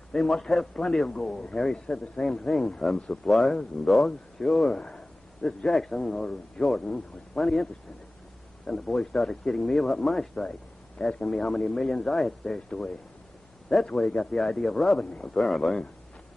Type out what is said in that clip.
They must have plenty of gold. Harry said the same thing. And supplies and dogs? Sure. This Jackson, or Jordan, was plenty interested. Then the boy started kidding me about my strike, asking me how many millions I had stashed away. That's where he got the idea of robbing me. Apparently.